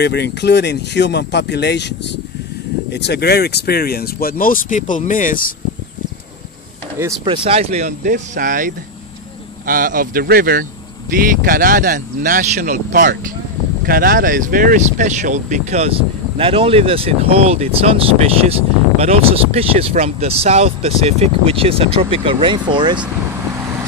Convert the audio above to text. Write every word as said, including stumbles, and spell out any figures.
River, including human populations. It's a great experience. What most people miss is precisely on this side uh, of the river, the Carara National Park. Carara is very special because not only does it hold its own species, but also species from the South Pacific, which is a tropical rainforest.